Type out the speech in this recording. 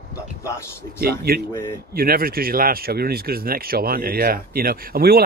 But that's exactly where... You're never as good as your last job. You're only as good as the next job, aren't you? Yeah. You know, and we all